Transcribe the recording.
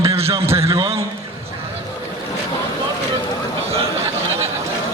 Bircan Pehlivan.